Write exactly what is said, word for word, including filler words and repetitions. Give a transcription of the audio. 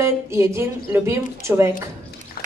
И един любим човек.